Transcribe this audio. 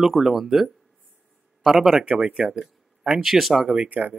உள்ளுக்குள்ள வந்து பரபரக்க வைக்காது, ஆங்ஷியஸ் ஆக வைக்காது.